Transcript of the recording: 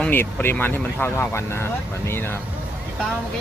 ต้องหนีบปริมาณให้มันเท่าๆกันนะฮะแบบนี้นะครับ